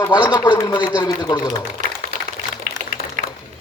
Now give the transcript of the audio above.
வழங்கப்படும் என்பதை தெரிவித்துக் கொள்கிறோம்.